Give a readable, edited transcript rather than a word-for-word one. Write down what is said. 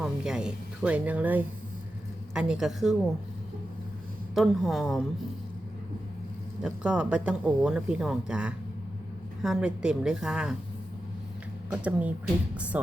อมใหญ่ถ้วยหนึ่งเลย อันนี้ก็คือ ต้นหอม แล้วก็ใบตังโอนะพี่น้องจ๋า หั่นไว้เต็มเลยค่ะ ก็จะมีพริกสด